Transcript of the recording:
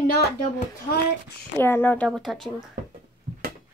Not double touch. Yeah, no double touching.